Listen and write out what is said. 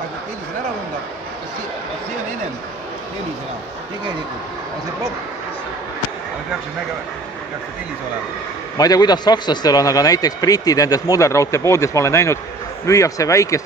Tellis on ära tunda, kas see on ennem tellisena, tegelikult on see plokk, aga peaks see tellis olema. Ma ei tea, kuidas sakslastel on, aga näiteks britid nendes mudelraudteepoodides ma olen näinud, müüakse väikest.